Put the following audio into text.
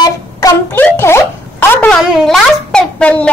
Complete है। अब हम लास्ट पर्पल।